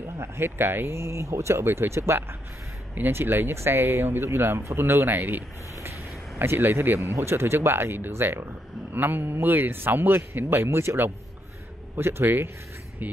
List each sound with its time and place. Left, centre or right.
0.0 s a man's voice: right
1.0 s speech: right
2.9 s a man's voice: right
5.8 s a sound: right
7.2 s a man's voice: right
8.1 s speech: right
8.9 s a man's voice: right
13.0 s speech: right